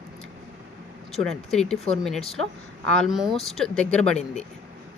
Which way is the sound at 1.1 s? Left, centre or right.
Centre.